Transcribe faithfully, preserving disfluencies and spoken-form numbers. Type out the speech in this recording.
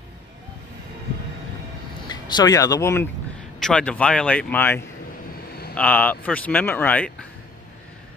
So yeah, the woman tried to violate my uh, First Amendment right.